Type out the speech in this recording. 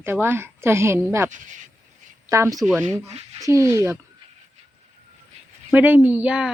แต่ว่าจะเห็นแบบ ตามสวนที่แบบ ไม่ได้มีหญ้า